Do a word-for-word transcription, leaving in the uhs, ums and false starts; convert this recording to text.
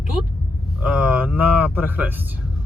Тут? Е, на перехресті.